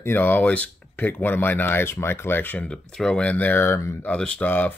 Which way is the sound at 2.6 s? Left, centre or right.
Centre.